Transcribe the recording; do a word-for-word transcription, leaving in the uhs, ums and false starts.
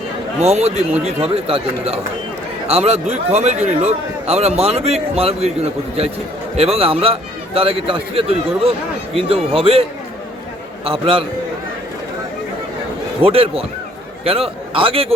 মোহাম্মদী মসজিদ হবে, তার জন্য দেওয়া হবে। আমরা দুই খমের জন্য লোক, আমরা মানবিক মানবিকের জন্য করতে চাইছি এবং আমরা তার আগে ট্রাস্টিকে তৈরি করব, কিন্তু হবে আপনার ভোটের পর। কেন আগে?